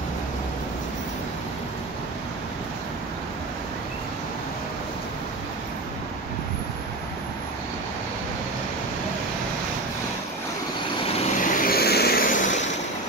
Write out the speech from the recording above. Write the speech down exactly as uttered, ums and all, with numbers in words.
(no speech)